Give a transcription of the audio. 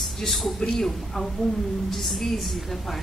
Descobriu algum deslize da parte?